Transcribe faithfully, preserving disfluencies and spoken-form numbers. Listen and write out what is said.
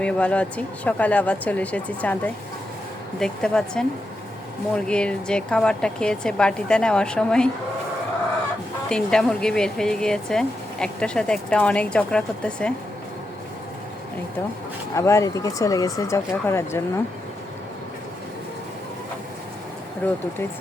আমি ভালো আছি। সকালে আবার চলে এসেছি চাঁদে। দেখতে পাচ্ছেন মুরগির যে খাবারটা খেয়েছে বাটিতে নেওয়ার সময় তিনটা মুরগি বের হয়ে গিয়েছে, একটার সাথে একটা অনেক ঝগড়া করতেছে। এই তো আবার এদিকে চলে গেছে ঝগড়া করার জন্য। রোদ উঠেছে।